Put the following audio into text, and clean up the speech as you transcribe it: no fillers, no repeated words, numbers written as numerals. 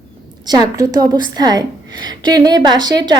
জাগ্রত অবস্থায় ট্রেনে, বাসে,